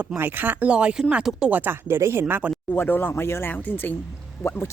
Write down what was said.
หมายค่ะลอยขึ้นมาทุกตัวจ้ะเดี๋ยวได้เห็นมากกว่านี้วัวโดนหลอกมาเยอะแล้วจริงๆ